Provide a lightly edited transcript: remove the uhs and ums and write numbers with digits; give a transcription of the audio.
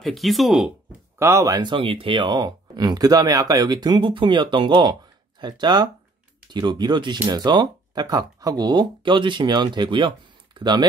기수가 완성이 돼요. 그 다음에 아까 여기 등 부품이었던 거 살짝 뒤로 밀어주시면서 딸칵 하고 껴주시면 되고요. 그 다음에